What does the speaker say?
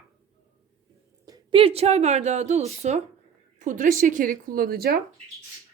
Bir çay bardağı dolusu pudra şekeri kullanacağım.